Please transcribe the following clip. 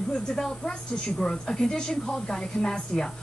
Who have developed breast tissue growth, a condition called gynecomastia.